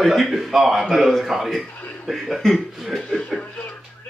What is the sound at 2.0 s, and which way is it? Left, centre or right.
Speech, centre.